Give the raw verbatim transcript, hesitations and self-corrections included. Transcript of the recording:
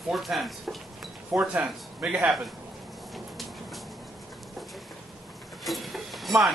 Four tens. Four tens. Make it happen. Come on.